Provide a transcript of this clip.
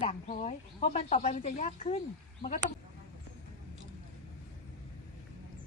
ด่างพร้อย เพราะมันต่อไปมันจะยากขึ้น มันก็ต้อง